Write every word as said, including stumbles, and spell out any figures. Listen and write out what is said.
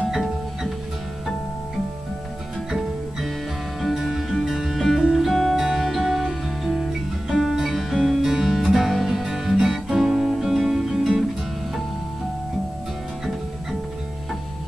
(no speech)